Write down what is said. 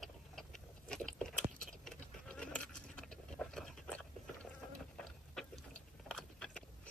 (no speech)